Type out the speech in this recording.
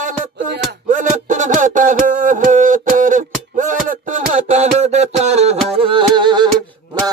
Moilottún fota fode, moilottún fota fode tuáñr báiye.